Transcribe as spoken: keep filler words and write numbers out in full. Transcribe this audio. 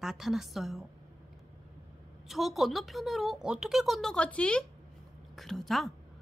나타났어요. 저 건너편으로 어떻게 건너가지? 그러자.